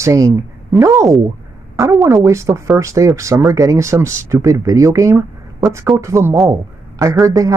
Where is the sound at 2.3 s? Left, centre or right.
Centre.